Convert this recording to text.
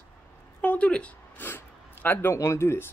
I don't do this. I don't want to do this.